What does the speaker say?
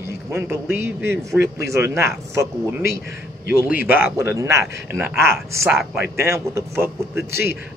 You wouldn't believe it, Ripley's or not. Fucking with me, you'll leave out with a knot. And the I sock like down with the fuck with the G.